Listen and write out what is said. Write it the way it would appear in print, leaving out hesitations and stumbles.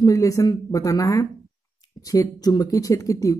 में रिलेशन बताना है। क्षेत्र चुंबकीय क्षेत्र की।